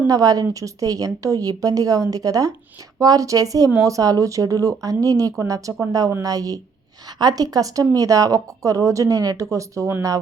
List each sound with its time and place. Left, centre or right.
0.1 s a woman's voice: right